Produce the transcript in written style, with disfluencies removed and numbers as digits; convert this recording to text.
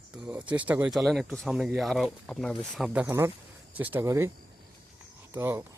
তো চেষ্টা করি, চলেন একটু সামনে গিয়ে আরও আপনাদের সাপ দেখানোর চেষ্টা করি। তো।